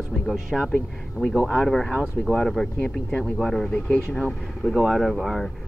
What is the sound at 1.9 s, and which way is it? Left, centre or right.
Speech, right.